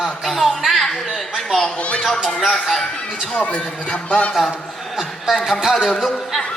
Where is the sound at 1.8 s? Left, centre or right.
Left.